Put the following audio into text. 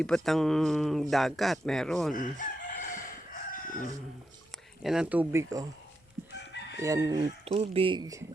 Lipat ng dagat, meron. Yan ang tubig, oh. Yan tubig.